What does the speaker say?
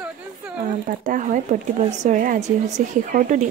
পতা হয় প্ৰতি বছৰে। আজি হৈছে শেষৰটো দিন।